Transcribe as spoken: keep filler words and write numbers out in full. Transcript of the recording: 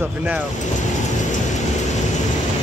Up and now.